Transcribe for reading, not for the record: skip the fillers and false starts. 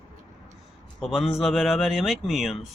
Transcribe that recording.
Babanızla beraber yemek mi yiyorsunuz?